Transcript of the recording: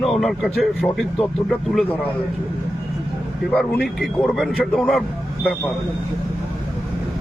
ওনার কাছে সঠিক তথ্যটা তুলে ধরা হয়েছে। এবার উনি কি করবেন সেটা ওনার ব্যাপার।